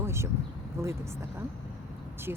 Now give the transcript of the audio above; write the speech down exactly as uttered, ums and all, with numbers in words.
Щоб влити в стакан.